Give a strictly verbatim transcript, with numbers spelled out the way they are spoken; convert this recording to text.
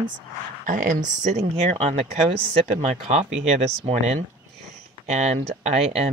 I am sitting here on the coast sipping my coffee here this morning, and I am